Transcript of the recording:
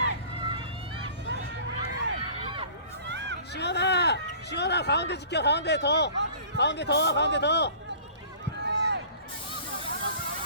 시원아! 시원아, 가운데 지켜, 가운데 더! 가운데 더, 가운데 더!